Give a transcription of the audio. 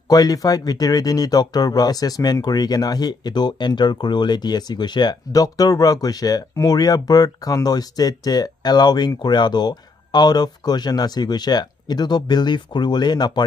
Qualified veterinary doctor pra assessment kuri kena hi etu enter kuribole di ase koise. Doctor pra koise, moria bird khan toh state te allowing kuria toh out of question ase koise. Etu toh believe kuribole napare.